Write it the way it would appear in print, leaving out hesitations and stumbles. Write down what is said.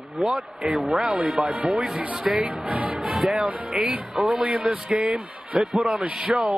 What a rally by Boise State. Down 8 early in this game. They put on a show.